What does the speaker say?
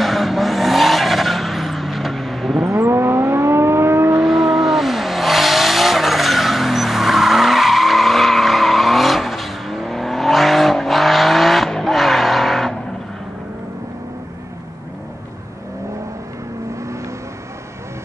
(no speech)